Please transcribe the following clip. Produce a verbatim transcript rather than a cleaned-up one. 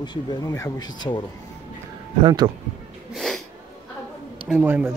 يبانوا، ما يحبوش يتصوروا، فهمتوا؟ المهم.